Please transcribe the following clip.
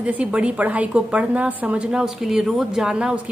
जैसी बड़ी पढ़ाई को पढ़ना, समझना, उसके लिए रोज जाना, उसकी।